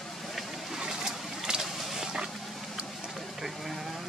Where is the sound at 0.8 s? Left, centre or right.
Right.